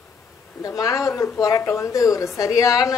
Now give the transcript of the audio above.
இந்த மாணவர்கள் போராட்டம் வந்து ஒரு சரியான